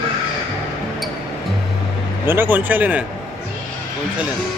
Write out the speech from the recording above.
लोना कौन सा लेना है? कौन सा लेना है?